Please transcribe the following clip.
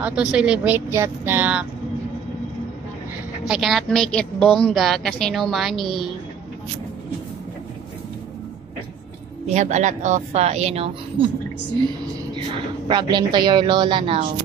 How to celebrate that na I cannot make it bongga kasi no money. We have a lot of problem to your lola now.